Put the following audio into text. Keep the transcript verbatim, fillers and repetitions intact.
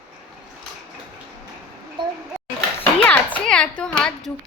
কি আছে এত হাত ঢুক।